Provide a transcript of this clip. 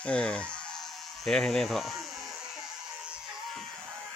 เออ แถให้แน่เถาะ